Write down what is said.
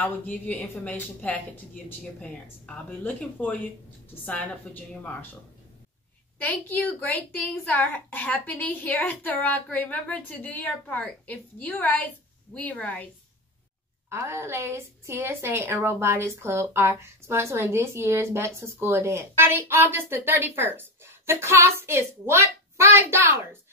I will give you an information packet to give to your parents. I'll be looking for you to sign up for Junior Marshal. Thank you. Great things are happening here at The Rock. Remember to do your part. If you rise, we rise. RLA's TSA and Robotics Club are sponsoring this year's Back to School Dance. Friday, August the 31st. The cost is what? $5.